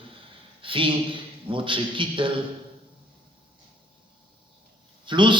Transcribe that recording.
Fink, młodszy Kittel. Plus